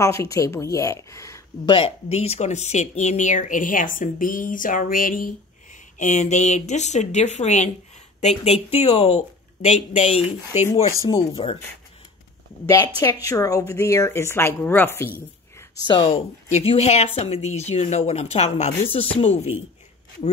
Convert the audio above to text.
Coffee table yet, but these going to sit in there. It has some beads already, and they just are different. They feel they more smoother. That texture over there is like roughy. So if you have some of these, you know what I'm talking about. This is smoothie.